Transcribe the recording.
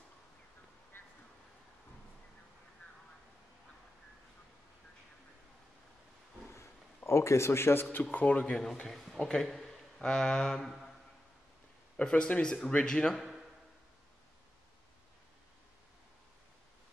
Okay, so she asked to call again. Okay. Her first name is Regina.